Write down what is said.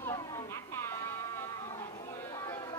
Dadah.